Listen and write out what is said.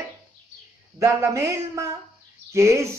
Dalla melma che è